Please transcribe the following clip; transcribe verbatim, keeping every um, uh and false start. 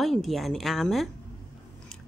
يعني أعمى.